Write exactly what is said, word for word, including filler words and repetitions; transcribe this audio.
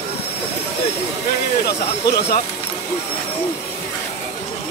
Hold on, sir. Hold on, sir.